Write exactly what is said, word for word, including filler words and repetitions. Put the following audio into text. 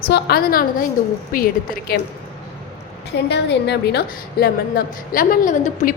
So அதனால தான் இந்த உப்பு எடுத்திருக்கேன். ரெண்டாவது என்ன அப்படின்னா லெமன் தான். லெமனில் வந்து புளிப்பு.